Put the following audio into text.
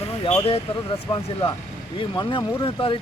ಯಾವುದೇ ಥರದ ರೆಸ್ಪಾನ್ಸ್ ಇಲ್ಲ. ಈಗ ಮೊನ್ನೆ 3ನೇ ತಾರೀಕು.